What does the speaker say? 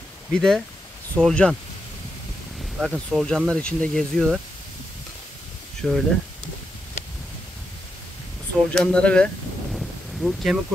Bir de solucan. Bakın solucanlar içinde geziyorlar. Şöyle. Bu solucanlara ve bu kemik